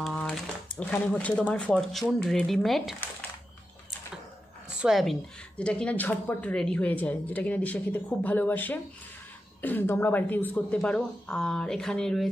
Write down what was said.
আর এখানে হচ্ছে তোমার Fortune readymade soybean, যেটা কিনা ঝটপট রেডি হয়ে যায়, যেটা কিনা দিশা খেতে খুব ভালোবাসে, তোমরা বাড়িতে ইউজ করতে পারো। আর এখানে রয়েছে।